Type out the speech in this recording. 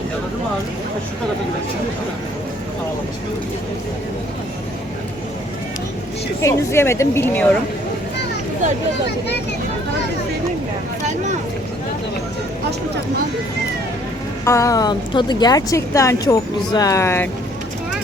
Henüz yemedim, bilmiyorum. Aa, tadı gerçekten çok güzel.